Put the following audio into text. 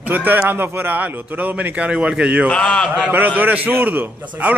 Tú estás dejando afuera algo. Tú eres dominicano igual que yo. Ah, pero tú eres zurdo.